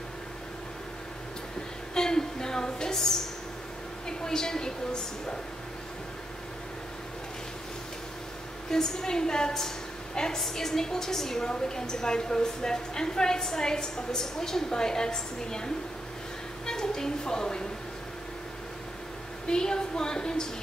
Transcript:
And now this equation equals 0. Considering that x isn't equal to 0, we can divide both left and right sides of this equation by x to the n and obtain the following. P of 1 and